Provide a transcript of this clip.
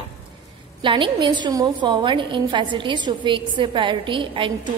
Planning means to move forward in facilities, to fix a priority and to